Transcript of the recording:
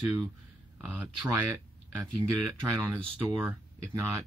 To try it. If you can get it, try it on the store. If not,